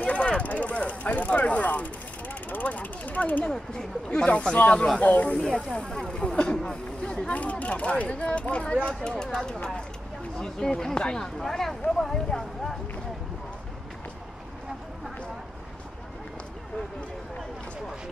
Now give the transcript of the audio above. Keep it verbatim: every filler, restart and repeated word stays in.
还有份儿是吧？放那个不行。又想吃啊，这种包。对，开心了。两两个吧，还有两个。